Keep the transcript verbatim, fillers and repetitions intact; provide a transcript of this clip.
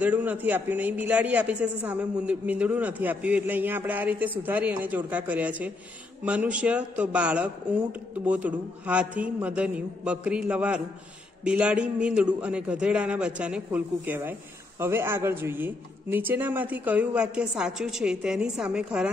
મીંદડું નથી આપ્યું, નહીં બિલાડી આપી છે તો સામે મીંદડું નથી આપ્યું, એટલે અહીંયા આપણે આ રીતે સુધારી અને જોડકા કર્યા છે. મનુષ્ય તો બાળક, ઊંટ તો બોતડું, હાથી મદનિયું, બકરી લવારું, બિલાડી મીંદડું અને ગધેડાના બચ્ચાને ખોલકું કહેવાય. હવે આગળ જોઈએ, નીચેનામાંથી કયું વાક્ય સાચું છે તેની સામે ખરા.